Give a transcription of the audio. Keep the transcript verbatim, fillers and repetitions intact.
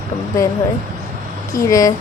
বের হয়। কি রে?